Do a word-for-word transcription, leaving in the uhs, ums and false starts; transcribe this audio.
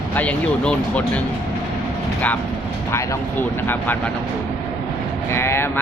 ก็ยังอยู่นู่นคนหนึ่ง กับพายทองคูณนะครับพันพันทองคูณ แกมา